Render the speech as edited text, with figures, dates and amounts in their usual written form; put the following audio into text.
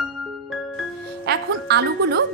এখন আলুগুলো